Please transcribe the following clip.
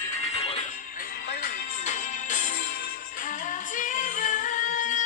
이거 뭐예요? 아니, 빨간.